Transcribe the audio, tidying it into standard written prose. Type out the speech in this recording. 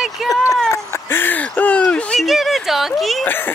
My God. Oh, can we get a donkey?